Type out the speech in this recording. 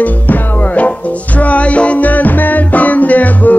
Destroying and melting their gold.